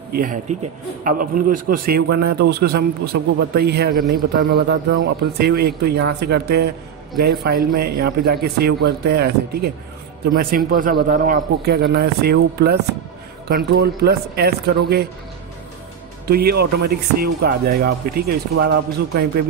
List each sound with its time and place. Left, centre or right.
0.1 s a man's voice: right
7.7 s a man's voice: right
16.3 s a man's voice: right